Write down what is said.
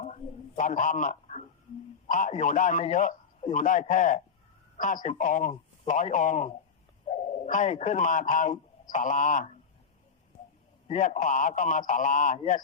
ลานธรรมอ่ะ พระอยู่ได้ไม่เยอะ อยู่ได้แค่50 องค์ 100 องค์ ให้ขึ้นมาทางศาลา แยกขวาก็มาศาลาแยก